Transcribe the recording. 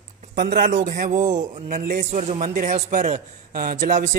15 लोग हैं वो नंदलेश्वर जो मंदिर है उस पर जलाभिषेक।